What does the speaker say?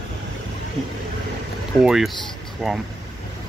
Поезд вам.